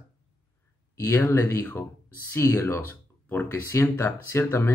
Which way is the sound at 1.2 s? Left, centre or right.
Left.